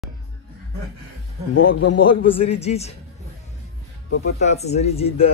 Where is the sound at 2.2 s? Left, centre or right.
Left.